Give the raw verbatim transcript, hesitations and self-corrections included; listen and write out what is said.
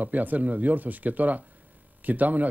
οποία θέλουν διόρθωση και τώρα κοιτάμε να